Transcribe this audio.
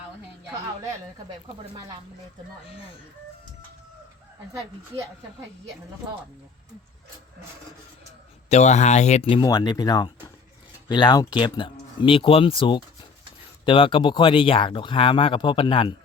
เอาแฮง เขาเอาแล้วเลย เขาแบบเขาบ่ได้มาลำเลย ตัวน้อยมันใหญ่อีก อันใส่ขี้เกียจ ใส่ขี้เกียจมันร้อนอยู่ แต่ว่าหาเห็ดนี่ม่วนเด้พี่น้อง เวลาเฮาเก็บน่ะ มีความสุข แต่ว่าก็บ่ค่อยได้อยากดอก หามาก็พอปานนั้น